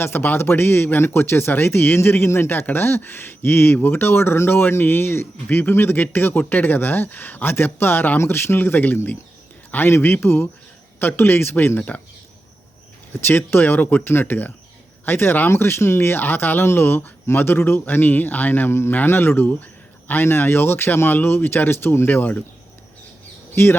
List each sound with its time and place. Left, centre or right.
0.0 s speech: left
8.2 s speech: left
13.2 s speech: left